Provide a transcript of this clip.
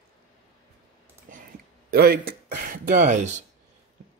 Like, guys,